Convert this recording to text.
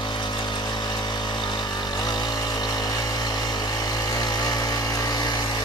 (no speech)